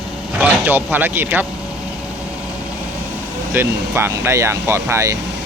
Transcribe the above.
ก็จบภารกิจครับ ขึ้นฝั่งได้อย่างปลอดภัย